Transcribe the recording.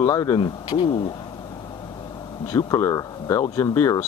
Luiden. Oeh. Jupiler, Belgian beer,